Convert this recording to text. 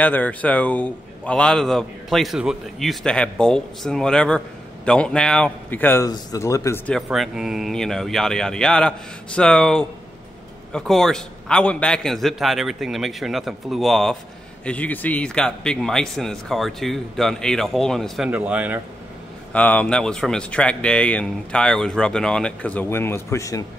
So a lot of the places that used to have bolts and whatever don't now because the lip is different and, you know, yada, yada, yada. So, of course, I went back and zip tied everything to make sure nothing flew off. As you can see, he's got big mice in his car too. Done ate a hole in his fender liner. That was from his track day, and tire was rubbing on it because the wind was pushing.